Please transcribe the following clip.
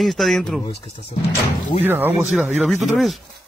Ahí está adentro. No, es que está cerrado. Uy, mira, aguas, mira, mira, ¿viste otra vez?